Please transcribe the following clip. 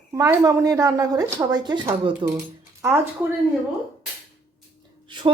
মাই মামুনির রান্নাঘরে সবাইকে স্বাগত। আজ করে নেব।